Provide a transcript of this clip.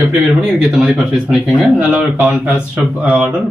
எப்படி வேணுமோ இதுக்கு ஏற்ற மாதிரி பர்ச்சேஸ் பண்ணிக்கோங்க. நல்ல ஒரு கான்ட்ராஸ்ட் ஆர்டர்.